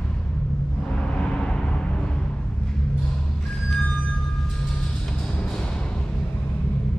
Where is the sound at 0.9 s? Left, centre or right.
Centre.